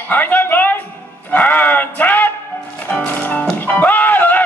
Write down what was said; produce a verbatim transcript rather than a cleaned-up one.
I know, boys. And ten. By the left.